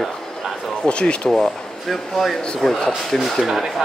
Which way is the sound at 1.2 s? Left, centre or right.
Centre.